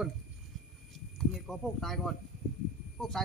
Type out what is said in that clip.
นี่ขอโพกสายก่อน โพกสาย